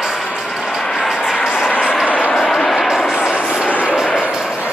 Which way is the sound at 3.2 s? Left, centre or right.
Right.